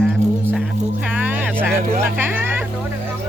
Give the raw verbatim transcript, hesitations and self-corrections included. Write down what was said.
าธุสาธุค่ะ สาธุนะคะ